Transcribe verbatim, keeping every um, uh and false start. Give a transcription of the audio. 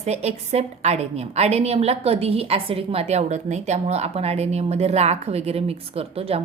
Accept आडेनियम. आडेनियमला कधीही acidic माती आवडत नाही, त्यामुळं आपण आडेनियममध्ये राख वगैरे मिक्स करतो, ज्यामुळे.